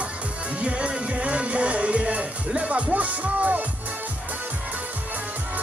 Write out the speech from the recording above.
Je, je, je, je. Lewa głośno!